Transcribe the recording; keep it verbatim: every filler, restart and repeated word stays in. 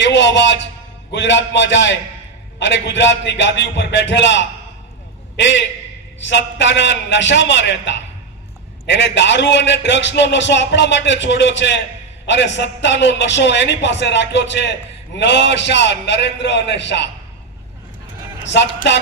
એવો અવાજ ગુજરાતમાં જાય અને ગુજરાતની ગાદી ઉપર બેઠેલા એ સત્તાના નશામાં રહેતા, એને દારૂ અને ડ્રગ્સનો નશો આપણા માટે છોડ્યો છે અને સત્તાનો નશો એની પાસે રાખ્યો છે. નશા, નરેન્દ્ર અને શાહ, સત્તા.